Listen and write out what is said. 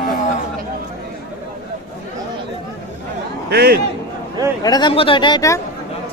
এটা দাম কত? এটা?